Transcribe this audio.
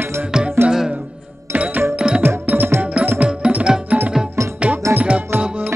స.